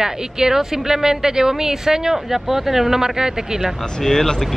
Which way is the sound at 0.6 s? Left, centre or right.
Centre.